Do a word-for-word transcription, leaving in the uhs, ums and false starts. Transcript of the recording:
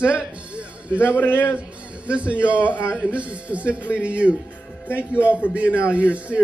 Set? Is that what it is? Listen, y'all, uh, and this is specifically to you. Thank you all for being out here. Seriously.